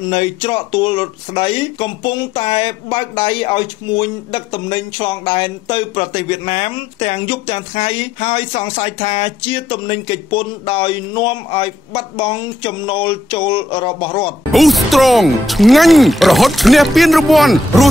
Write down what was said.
នៅច្រកទួលស្ដីកំពុងតែបើកដៃឲ្យឈ្មួញដឹកទំនិញឆ្លងដែនទៅប្រទេសវៀតណាមទាំងយប់ទាំងថ្ងៃ ហើយសង្ស័យថាជាទំនិញគេចពន្ធ ដោយនាំឲ្យបាត់បង់ចំណូលចូលរបស់រដ្ឋ។ ប៊ូស្ត្រងឆ្ងាញ់រហូតឈ្នះពានរង្វាន់។